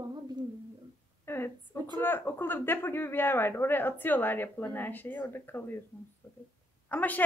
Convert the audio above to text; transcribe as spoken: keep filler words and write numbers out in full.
Onu bilmiyorum. Evet. Okula, okulda bir depo gibi bir yer vardı. Oraya atıyorlar yapılan her Evet. şeyi. Orada kalıyor sonsuza dek. Ama şey.